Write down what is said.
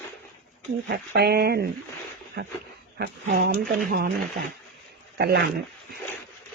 มีผักแป้น ผักหอมต้นหอมนะจ๊ะ กะหล่ำ